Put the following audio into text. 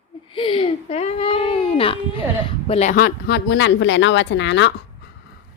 เอ้ยเนาะ เพิ่นแหละฮอดมื้อนั้นเพิ่นแหละเนาะวาสนาเนาะ